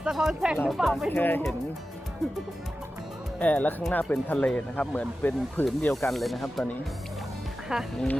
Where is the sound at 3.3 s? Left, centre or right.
Left.